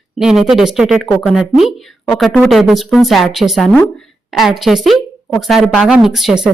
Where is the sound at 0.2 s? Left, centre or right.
Centre.